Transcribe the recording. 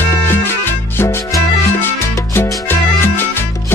(no speech)